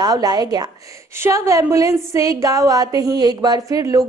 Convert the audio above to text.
गांव लाया गया। शव एम्बुलेंस से गांव आते ही एक बार फिर लोग।